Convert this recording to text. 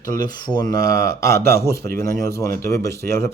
Телефона. А, да, господи, ви на нього дзвоните, вибачте, я вже.